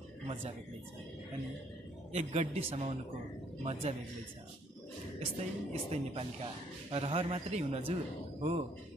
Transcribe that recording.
मजा बेग्लै छ अनि एक गड्डी समाउनुको मजा बेग्लै छ। यस्तै यस्तै नेपालीका रहर मात्रै हुन् हजुर हो।